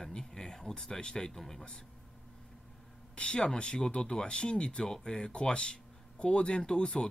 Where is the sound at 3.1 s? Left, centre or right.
Left.